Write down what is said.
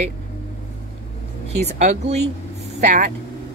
He's ugly, fat,